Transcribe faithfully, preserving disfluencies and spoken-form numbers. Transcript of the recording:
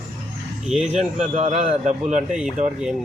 ఏజెంట్ల ద్వారా డబ్బులు అంటే ఇంతవరకు ఏం.